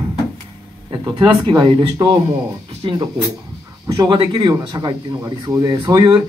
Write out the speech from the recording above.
手助けがいる人もきちんとこう保障ができるような社会っていうのが理想で、そういう。